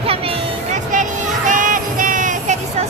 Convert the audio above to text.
Coming. Steady, steady there, steady, so.